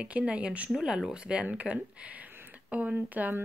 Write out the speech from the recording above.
Kinder ihren Schnuller loswerden können. Und